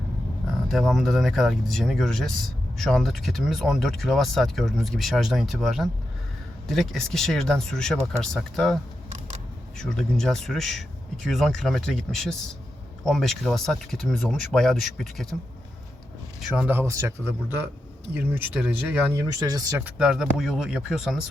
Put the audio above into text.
Devamında da ne kadar gideceğini göreceğiz. Şu anda tüketimimiz 14 kWh gördüğünüz gibi şarjdan itibaren. Direkt Eskişehir'den sürüşe bakarsak da şurada güncel sürüş 210 kilometre gitmişiz. 15 kWh tüketimimiz olmuş. Bayağı düşük bir tüketim. Şu anda hava sıcaklığı da burada 23 derece. Yani 23 derece sıcaklıklarda bu yolu yapıyorsanız.